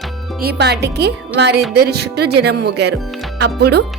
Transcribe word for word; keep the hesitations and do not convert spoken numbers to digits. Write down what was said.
ఈ పాటికి వారిద్దరి చుట్టూ జనం మూగారు. అప్పుడు.